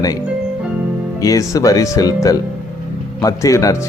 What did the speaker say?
இயேசு வரி செலுத்தல். மத்தேயு.